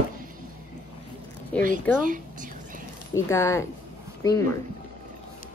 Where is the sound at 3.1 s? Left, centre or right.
Centre.